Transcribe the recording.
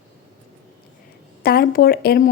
তারপর এর